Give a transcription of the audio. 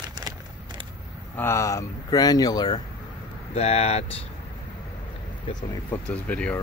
Granular that, I guess let me flip this video